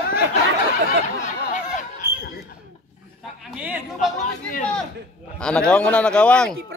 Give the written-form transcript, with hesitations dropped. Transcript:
Anak gawang mana anak gawang?